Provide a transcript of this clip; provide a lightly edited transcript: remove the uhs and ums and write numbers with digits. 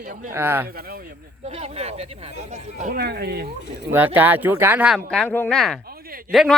แล้วกะจุดกลางท่ามกลางทุ่งนา เด็กน้อย